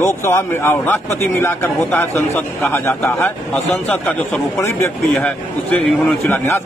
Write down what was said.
लोकसभा में और राष्ट्रपति मिलाकर होता है, संसद कहा जाता है। और संसद का जो सर्वोपरि व्यक्ति है उससे इन्होंने शिलान्यास।